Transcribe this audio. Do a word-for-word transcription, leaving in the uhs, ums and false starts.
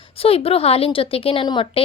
So ಇಬ್ಬರು ಹಾಲಿನ ಜೊತೆಗೆ ನಾನು ಮೊಟ್ಟೆ.